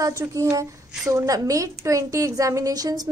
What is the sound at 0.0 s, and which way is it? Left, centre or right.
A woman's voice, right.